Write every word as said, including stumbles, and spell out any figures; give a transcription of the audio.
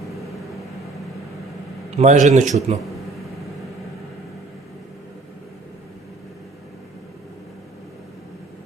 Майже не чутно.